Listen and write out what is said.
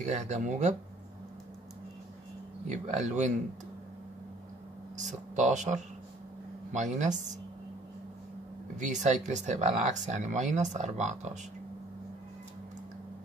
الاتجاه ده موجب، يبقى ال wind 16 minus V cyclist هيبقى العكس، يعني minus 14.